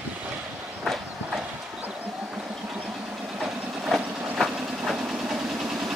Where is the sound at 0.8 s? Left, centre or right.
Centre.